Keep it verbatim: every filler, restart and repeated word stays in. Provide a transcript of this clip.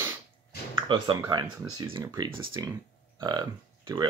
of some kind. So I'm just using a pre-existing uh, derailleur.